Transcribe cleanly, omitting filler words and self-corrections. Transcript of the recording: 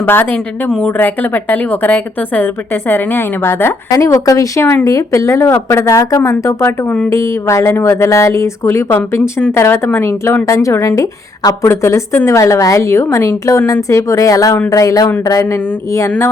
బాధ ఏంటంటే 3 రేఖలు పెట్టాలి, ఒక రేఖతో సరిపెట్టేశారని ఆయన బాధ. కానీ ఒక విషయం అండి, పిల్లలు అప్పటిదాకా మనతో పాటు ఉండి వాళ్ళని వదలాలి, స్కూల్కి పంపించిన తర్వాత మన ఇంట్లో ఉంటాం చూడండి, అప్పుడు తెలుస్తుంది వాళ్ళ వాల్యూ. మన ఇంట్లో ఉన్నంతసేపు రే అలా ఉండరా ఇలా ఉండరా అని ఈ అన్న.